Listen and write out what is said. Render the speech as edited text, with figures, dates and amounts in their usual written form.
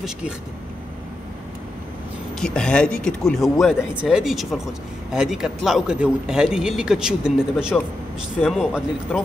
كيفاش كيخدم. هادي كتكون هواده، حيت هادي شوف الخوت، هادي كتطلع وكتهود، هادي هي اللي كتشد لنا. دابا شوف باش تفهموا هاد.